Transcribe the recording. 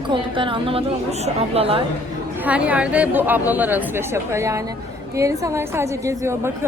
Olduklarını anlamadım ama şu ablalar, her yerde bu ablalar alışveriş yapıyor. Yani diğer insanlar sadece geziyor, bakıyor.